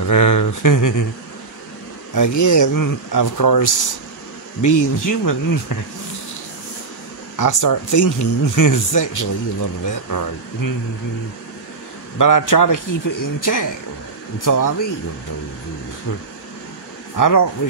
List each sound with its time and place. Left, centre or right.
0.0 s speech: left
2.1 s speech: left
7.3 s speech: left
12.2 s speech: left
17.2 s speech: left